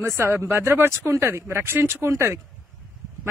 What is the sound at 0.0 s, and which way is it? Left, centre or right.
Speech, right.